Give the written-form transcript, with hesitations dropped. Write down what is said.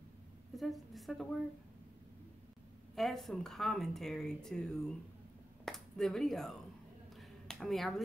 Is that the word? Add some commentary to the video. I mean, I really